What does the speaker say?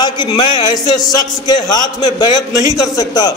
कि मैं ऐसे शख्स के हाथ में बैत नहीं कर सकता।